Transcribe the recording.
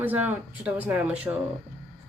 Ми з вами чудово знаємо, що